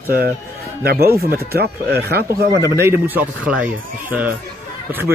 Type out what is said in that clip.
Naar boven met de trap gaat nog wel, maar naar beneden moeten ze altijd glijden. Dus dat gebeurt.